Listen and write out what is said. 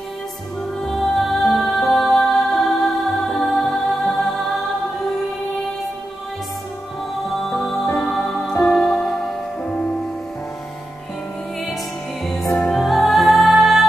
Is well with my soul. It is well.